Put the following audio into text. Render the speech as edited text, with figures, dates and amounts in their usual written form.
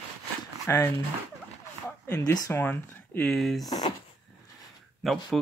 And in this one is notebook.